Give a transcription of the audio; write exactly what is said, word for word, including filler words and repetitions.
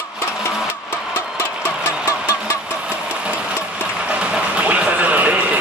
追い風のれいてん。